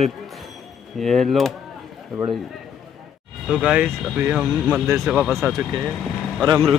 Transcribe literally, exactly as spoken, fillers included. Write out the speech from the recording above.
ये लो बड़े। तो गाइस अभी हम मंदिर से वापस आ चुके हैं और हम।